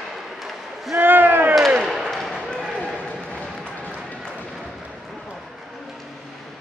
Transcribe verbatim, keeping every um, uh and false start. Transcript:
Yeah!